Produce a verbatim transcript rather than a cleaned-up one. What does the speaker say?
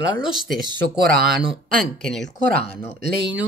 Lo stesso Corano. Anche nel Corano lei non